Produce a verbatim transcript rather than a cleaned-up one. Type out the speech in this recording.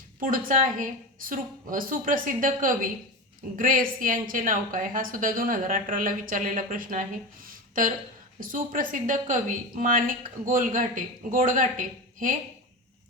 पुढचा आहे सु सुप्रसिद्ध कवी ग्रेस यांचे नाव काय? हा सुद्धा दोन हजार अठराला विचारलेला प्रश्न आहे. तर सुप्रसिद्ध कवी माणिक गोलघाटे गोडघाटे हे.